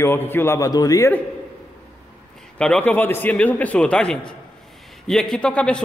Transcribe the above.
Carioca aqui, o lavador dele. Carioca e o Valdeci, a mesma pessoa, tá, gente? E aqui tá o cabeção.